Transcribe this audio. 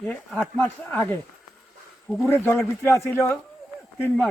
8 মাস আগে পুকুরের জলের ভিতরে আছিল 3 মাস।